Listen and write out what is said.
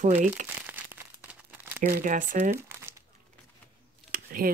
Flake iridescent. And